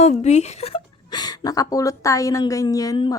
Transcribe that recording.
Grabe. Nakapulot tayo ng ganyan.